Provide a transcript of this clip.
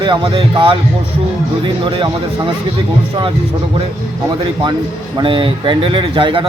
আমাদের কাল পরশু দুদিন ধরে আমাদের সাংস্কৃতিক অনুষ্ঠান আছে ছোটো করে। আমাদের এই মানে প্যান্ডেলের জায়গাটা।